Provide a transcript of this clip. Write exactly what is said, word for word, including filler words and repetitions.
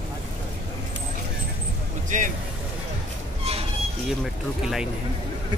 ये मेट्रो की लाइन है।